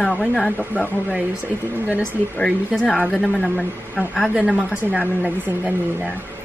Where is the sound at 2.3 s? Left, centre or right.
Centre.